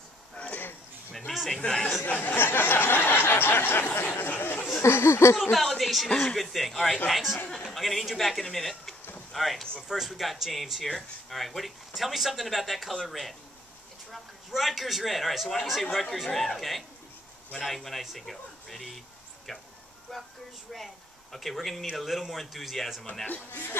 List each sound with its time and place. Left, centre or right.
0.4 s a sound: left
1.1 s speech: centre
2.0 s a sound: left
4.3 s speech: left
4.8 s speech: left
5.4 s speech: centre
20.7 s speech: centre
23.2 s speech: left